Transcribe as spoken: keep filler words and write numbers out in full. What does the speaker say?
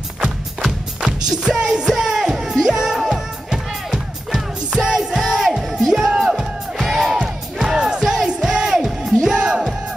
She says, hey, yo. She says, hey, yo. She says, hey, yo.